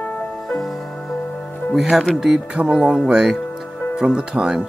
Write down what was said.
We have indeed come a long way from the time.